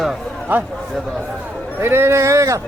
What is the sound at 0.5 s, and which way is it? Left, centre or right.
Speech, right.